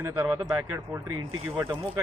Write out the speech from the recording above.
తర్వాత back yard poultry ఇంటికి ఇవ్వటము ఒక.